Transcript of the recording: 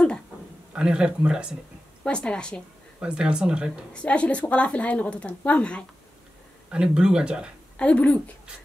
Aniga red kuma raacsani. Waa isdagaasheen. Waa isdagaalsana red. Su-aashii laisku qalaafi lahaa ay noqoto tan waa maxay? Aniga buluugaan jeclahay. Adi buluug.